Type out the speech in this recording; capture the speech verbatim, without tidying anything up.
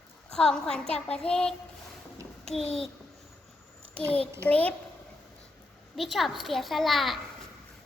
ของขวัญจากประเทศ กรีก กรีกลิฟ บิชอปเสียสละ